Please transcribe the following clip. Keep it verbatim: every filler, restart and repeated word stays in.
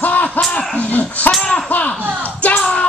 Ha ha ha!